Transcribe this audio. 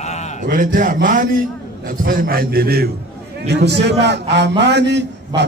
Tuwaletea amani na tufanye maendeleo. Ni kusema amani.